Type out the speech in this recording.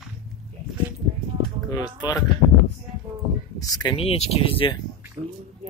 Такой вот парк. Скамеечки везде.